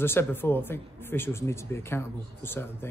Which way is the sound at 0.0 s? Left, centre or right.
Centre.